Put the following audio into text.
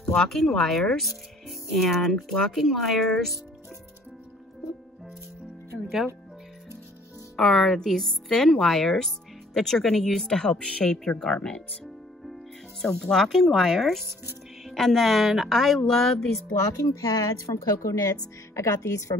Blocking wires, and blocking wires, there we go, are these thin wires that you're going to use to help shape your garment. So blocking wires. And then I love these blocking pads from Cocoknits. I got these from